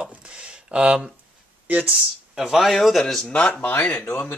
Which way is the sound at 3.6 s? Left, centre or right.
Left.